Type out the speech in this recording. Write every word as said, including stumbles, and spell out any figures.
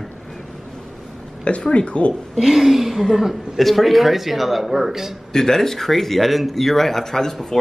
That's pretty cool. It's pretty crazy how that works. Dude, that is crazy. I didn't, you're right, I've tried this before.